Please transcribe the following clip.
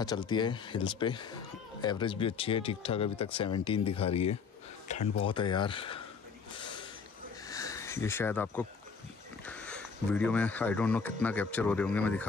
चलती है हिल्स पे, एवरेज भी अच्छी है, ठीक ठाक, अभी तक 17 दिखा रही है। ठंड बहुत है यार। ये शायद आपको वीडियो में I don't know कितना कैप्चर हो रहे होंगे, मैं दिखा।